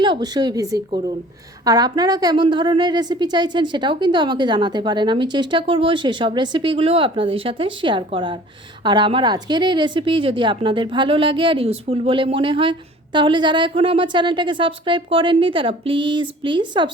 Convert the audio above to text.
অবশ্যই ভিজিট করুন। আর আপনারা কেমন ধরনের রেসিপি চাইছেন সেটাও কিন্তু আমাকে জানাতে পারেন, আমি চেষ্টা করব সেসব রেসিপিগুলো আপনাদের সাথে শেয়ার করার। আর আমার আজকের এই রেসিপি যদি আপনাদের ভালো লাগে আর ইউজফুল বলে মনে হয়, তাহলে যারা এখনও আমার চ্যানেলটাকে সাবস্ক্রাইব করেননি তারা প্লিজ প্লিজ।